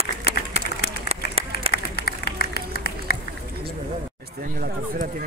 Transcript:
Este año la tercera tiene.